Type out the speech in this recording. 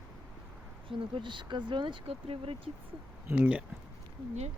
Що, не хочеш в козленочка превратиться? Ні. Ні?